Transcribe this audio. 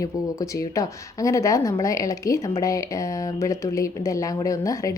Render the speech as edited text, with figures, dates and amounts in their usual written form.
പോവുകയൊക്കെ ചെയ്യും കേട്ടോ. അങ്ങനെ ഇതാ നമ്മൾ ഇളക്കി നമ്മുടെ വെളുത്തുള്ളി ഇതെല്ലാം കൂടെ ഒന്ന് റെഡി.